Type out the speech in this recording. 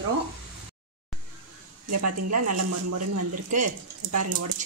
இதை பார்த்தீங்களா, நல்லா மொறு மொறுன்னு வந்திருக்கு. பாருங்கள், உடச்சி.